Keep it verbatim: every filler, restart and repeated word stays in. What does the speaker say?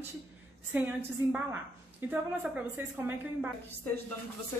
Sem antes embalar. Então eu vou mostrar pra vocês como é que eu embalo, que esteja ajudando vocês.